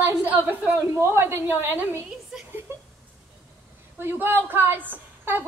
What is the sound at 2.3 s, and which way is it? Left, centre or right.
Speech, centre.